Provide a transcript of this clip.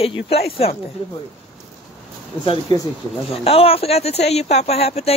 You play something? Play for you. Inside the kitchen. That's what Oh, I forgot to tell you, Papa, happy.